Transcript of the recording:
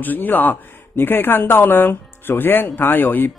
之一了啊。你可以看到呢，首先它有一。